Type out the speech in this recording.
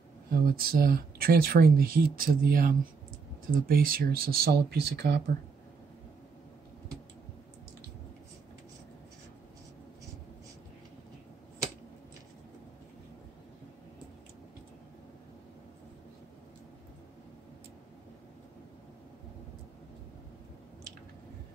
So it's transferring the heat to the base here. It's a solid piece of copper.